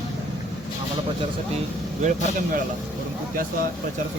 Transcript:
आम्हाला प्रचारासाठी वेळ फार कमी मिळाला, परंतु त्या प्रचारासाठी.